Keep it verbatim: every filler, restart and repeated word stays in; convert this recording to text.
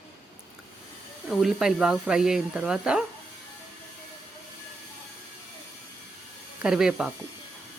ఉల్లిపాయలు బాగా ఫ్రై అయిన తర్వాత కరివేపాకు.